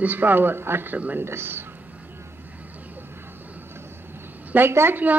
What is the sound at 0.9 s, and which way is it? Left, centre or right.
Speech, right.